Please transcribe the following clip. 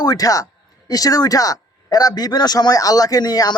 উঠা এরা বিভিন্ন সময় আল্লাহকে নিয়ে।